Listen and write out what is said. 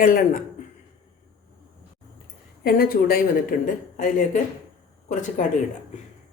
എള്ളെണ്ണ. എണ്ണ ചൂടായി വന്നിട്ടുണ്ട്. അതിലേക്ക് കുറച്ച് കടുകിടാം.